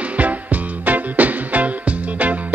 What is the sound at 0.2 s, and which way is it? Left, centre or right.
Music, right.